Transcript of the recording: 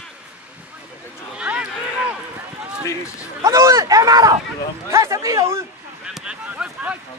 Kom nu ud! Emma er der! Christian, bliv derude!